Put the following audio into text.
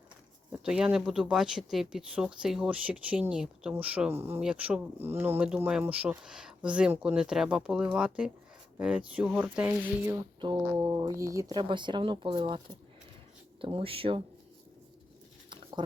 То я не буду бачити, підсох цей горщик чи ні. Тому що якщо, ну, ми думаємо, що взимку не треба поливати цю гортензію, то її треба все одно поливати. Тому що